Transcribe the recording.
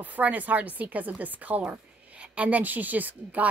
Front is hard to see because of this color. And then she's just got